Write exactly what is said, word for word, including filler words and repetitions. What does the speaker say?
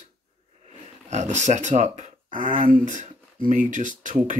uh, the setup, and me just talking.